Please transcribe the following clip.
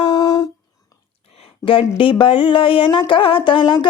గడ్డి బళ్ళ ఎనకాతల.